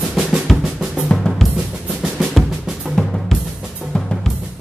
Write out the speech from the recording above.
(no speech)